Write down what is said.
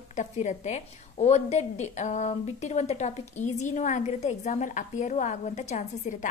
Tough ಇರುತ್ತೆ, ಓದದೆ ಬಿಟ್ಟಿರುವಂಥ topic ಈಸಿನೂ ಆಗಿರುತ್ತೆ, ಎಕ್ಸಾಮಲ್ಲಿ ಅಪಿಯರು ಆಗುವಂಥ ಚಾನ್ಸಸ್ ಇರುತ್ತೆ.